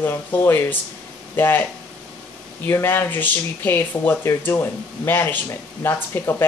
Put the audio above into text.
Employers that your managers should be paid for what they're doing. Management, not to pick up.